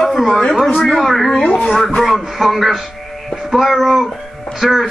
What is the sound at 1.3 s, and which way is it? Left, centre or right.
Speech, left.